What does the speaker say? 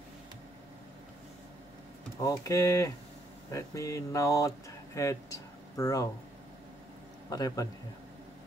Okay, Redmi Note 8 Pro. What happened here?